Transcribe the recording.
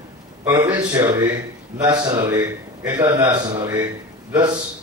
Provincially, nationally, internationally, thus.